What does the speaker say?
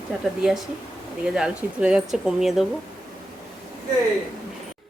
চাটা দিয়ে আসি। এদিকে জাল শীত হয়ে যাচ্ছে, কমিয়ে দেবো।